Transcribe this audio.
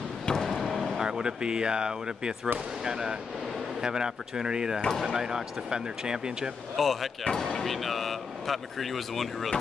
All right, would it be a thrill to kind of have an opportunity to help the Nighthawks defend their championship? Oh, heck yeah. I mean, Pat McCready was the one who really